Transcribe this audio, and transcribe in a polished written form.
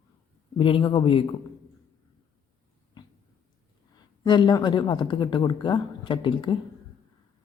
ബിരിയാണിക്കൊക്കെ ഉപയോഗിക്കും. ഇതെല്ലാം ഒരു പാത്രത്തിൽ ഇട്ട് കൊടുക്കുക, ചട്ടിയിലേക്ക്.